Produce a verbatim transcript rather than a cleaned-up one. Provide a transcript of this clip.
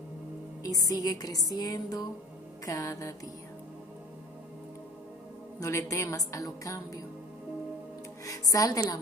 Y sigue creciendo cada día. No le temas a los cambios. Sal de la